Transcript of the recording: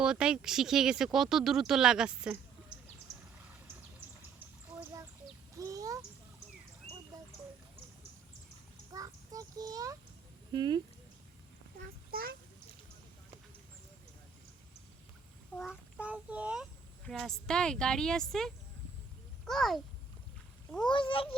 ও তাই শিখে গেছে, কত দ্রুত লাগাচ্ছে। হুম। রাস্তায় গাড়ি আছে। কই?